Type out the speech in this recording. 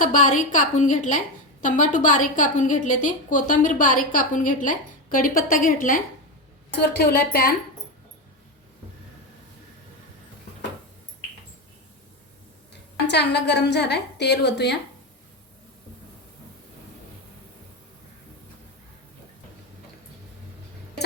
बारीक कापून घेतलाय, टमाटो बारीक कापून घेतले, ते कोथिंबीर बारीक कापून घेतलाय, कढीपत्ता घेतलाय. गॅसवर ठेवलाय पॅन. चांगला गरम झालाय, तेल ओतूया.